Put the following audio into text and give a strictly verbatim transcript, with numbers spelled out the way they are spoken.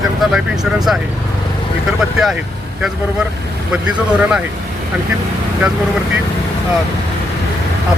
जनता life insurance आहे, इतर भत्ते आहेत, त्याचबरोबर बदलीचं धोरण आहे, आणखी त्याचबरोबर ती अ,